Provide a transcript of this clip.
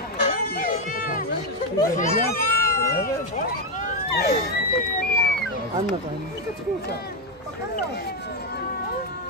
عنق.